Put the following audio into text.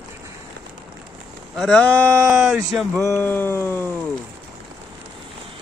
Har Har Shambhu.